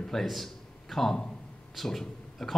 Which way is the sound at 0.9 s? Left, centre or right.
Centre.